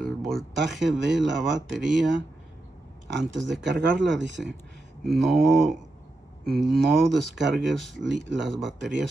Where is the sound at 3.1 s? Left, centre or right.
Right.